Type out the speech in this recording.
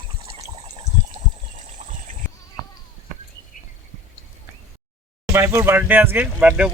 ভাইপোর বার্থডে আজকে, বার্থডে।